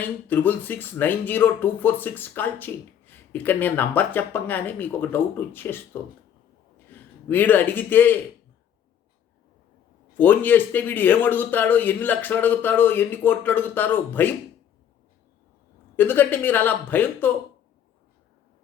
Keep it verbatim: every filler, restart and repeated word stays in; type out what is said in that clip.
Triple six nine zero two four six call చేయండి. ఇక్కడ నేను నంబర్ చెప్పంగానే మీకు ఒక డౌట్ వచ్చేస్తుంది. వీడు అడిగితే, ఫోన్ చేస్తే వీడు ఏమడుగుతాడో, ఎన్ని లక్షలు అడుగుతాడో, ఎన్ని కోట్లు అడుగుతారో భయం. ఎందుకంటే మీరు అలా భయంతో.